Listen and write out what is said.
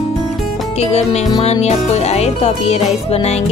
आपके घर मेहमान या कोई आए तो आप ये राइस बनाएंगे।